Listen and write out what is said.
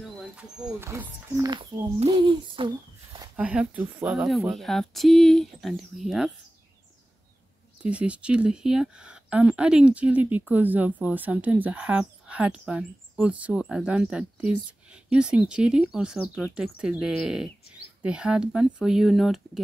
Don't want to hold this camera for me, so I have to fwaga. We have tea and we have this is chili here. I'm adding chili because of sometimes I have heartburn. Also, I learned that this using chili also protected the heartburn for you not.